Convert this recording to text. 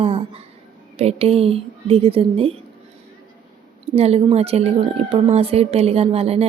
పెట్టి దిగుతుంది నలుగు. మా చెల్లి కూడా ఇప్పుడు మా సైడ్ పెళ్ళి కాని వాళ్ళని.